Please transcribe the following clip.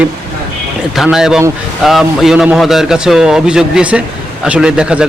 থানা এবং ইউনো মহোদয়ের কাছেও অভিযোগ দিয়েছে। আসলে দেখা যাক।